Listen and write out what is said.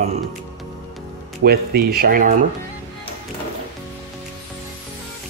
With the Shine Armor.